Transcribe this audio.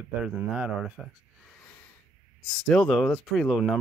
Better than that, Artifex. Still, though, that's pretty low number.